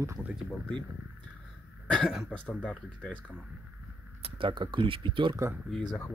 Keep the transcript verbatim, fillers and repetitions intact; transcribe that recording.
Вот эти болты по стандарту китайскому. Так как ключ пятерка и захват.